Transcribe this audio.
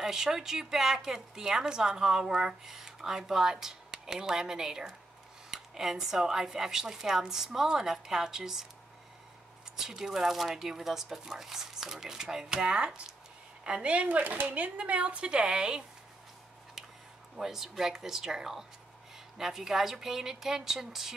I showed you back at the Amazon haul where I bought a laminator. And so I've actually found small enough pouches to do what I want to do with those bookmarks. So we're going to try that. And then what came in the mail today was Wreck This Journal. Now, if you guys are paying attention to